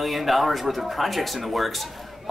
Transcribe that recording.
Million worth of projects in the works.